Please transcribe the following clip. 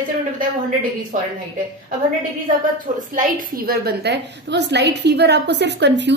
उन्होंने बताया वो 100 डिग्री फ़ारेनहाइट है। अब 100 डिग्रीज आपका स्लाइट फीवर बनता है, तो वो स्लाइट फीवर आपको सिर्फ कंफ्यूज।